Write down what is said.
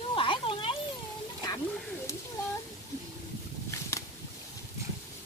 Chú bảy con ấy nó cầm nó lên.